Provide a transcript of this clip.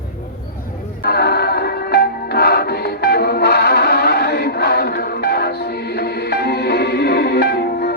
আমি তোমায় ভালোবাসি।